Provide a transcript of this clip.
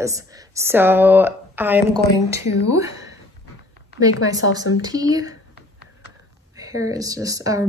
So I'm going to make myself some tea. My hair is just a